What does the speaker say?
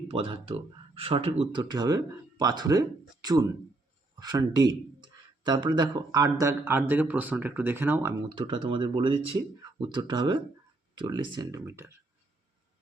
পদার্থ। সঠিক উত্তরটি হবে পাথুরে চুন, অপশান ডি। তারপরে দেখো 8 দাগ, 8 দাগের প্রশ্নটা একটু দেখে নাও, আমি উত্তরটা তোমাদের বলে দিচ্ছি। উত্তরটা হবে 40 সেন্টিমিটার।